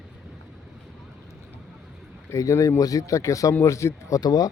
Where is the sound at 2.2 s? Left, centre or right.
Left.